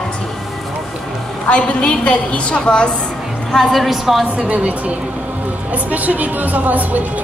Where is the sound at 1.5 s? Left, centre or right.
Left.